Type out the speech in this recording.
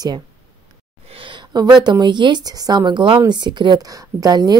В этом и есть самый главный секрет дальнейшего.